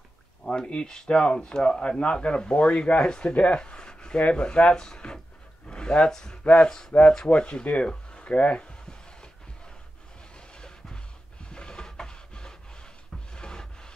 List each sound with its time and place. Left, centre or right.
0.5 s speech: left
6.4 s speech: left
10.5 s music: centre
11.4 s rub: left